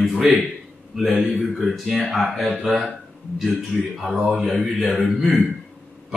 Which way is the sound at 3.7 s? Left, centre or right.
Right.